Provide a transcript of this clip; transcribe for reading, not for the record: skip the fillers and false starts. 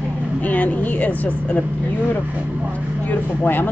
And he is just a beautiful, beautiful boy. I'm